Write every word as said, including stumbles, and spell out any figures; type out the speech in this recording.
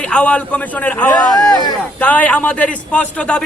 আওয়াল কমিশনের আওয়াল। তাই আমাদের স্পষ্ট দাবি।